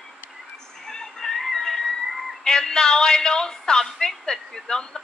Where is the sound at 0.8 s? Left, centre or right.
Centre.